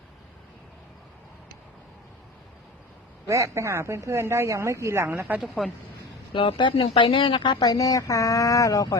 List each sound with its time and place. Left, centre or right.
3.2 s a woman's voice: right
5.3 s a woman's voice: right
6.3 s speech: left